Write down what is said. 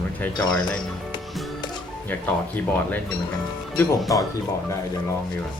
ใช้จอยเล่น อยากต่อคีย์บอร์ดเล่นอยู่เหมือนกันที่ผมต่อคีย์บอร์ดได้เดี๋ยวลองดีกว่า